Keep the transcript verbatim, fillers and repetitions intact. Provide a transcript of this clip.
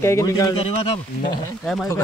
उल्टी नहीं करेगा तब।